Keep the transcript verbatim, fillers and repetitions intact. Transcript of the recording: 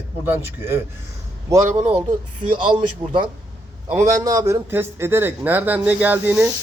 Buradan çıkıyor. Evet. Bu araba ne oldu? Suyu almış buradan. Ama ben ne yapıyorum? Test ederek nereden ne geldiğini.